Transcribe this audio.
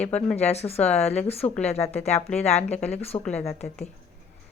ते पण म्हणजे असं लगेच सुकल्या जाते ते. आपल्या इथं आणले का लगेच सुकल्या जाते ते.